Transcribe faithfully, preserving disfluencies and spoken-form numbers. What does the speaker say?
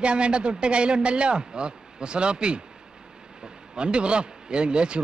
വേണ്ട തുട്ട് കയ്യിലുണ്ടല്ലോ. കുസലാപ്പി, വണ്ടി വിറ ഏതെങ്കിലും.